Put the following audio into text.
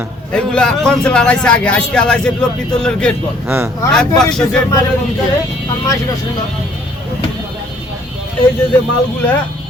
এগুলা কনসেল আড়াইছে আগে, আজকে আলাইছে হলো পিতলের গেট বল। এক বাক্স গেট বলের ভিতরে এই যে মালগুলা।